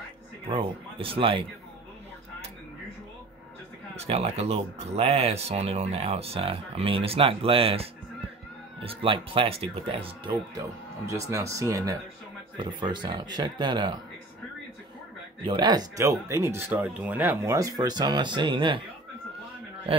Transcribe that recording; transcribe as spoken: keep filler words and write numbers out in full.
Bro, it's like, it's got like a little glass on it on the outside. I mean, it's not glass. It's like plastic, but that's dope though. I'm just now seeing that for the first time. Check that out. Yo, that's dope. They need to start doing that more. That's the first time I seen that. That